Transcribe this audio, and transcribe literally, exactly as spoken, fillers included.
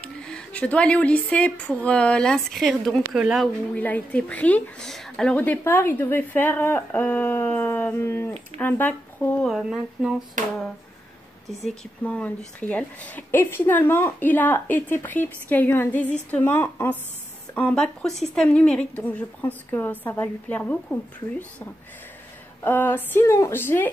Je dois aller au lycée pour euh, l'inscrire donc là où il a été pris. Alors au départ, il devait faire euh, un bac pro euh, maintenance euh, des équipements industriels. Et finalement, il a été pris puisqu'il y a eu un désistement en, en bac pro système numérique. Donc je pense que ça va lui plaire beaucoup plus. Euh, sinon, j'ai